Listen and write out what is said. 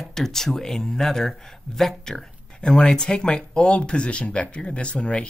To another vector. And when I take my old position vector, this one right